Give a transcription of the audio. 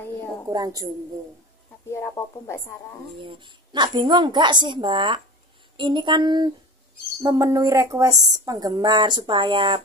Iya. Ukuran jumbo. Tapi ya ora apa-apa, Mbak Sarah. Iya. Nak bingung enggak sih, Mbak? Ini kan memenuhi request penggemar supaya